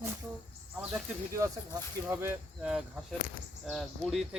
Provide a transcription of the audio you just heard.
কিন্তু আমাদের একটি ভিডিও আছে ঘাস কিভাবে ঘাসের গুঁড়ি থেকে।